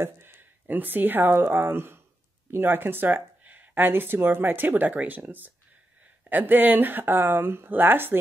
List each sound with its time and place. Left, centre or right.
0.0 s speech: right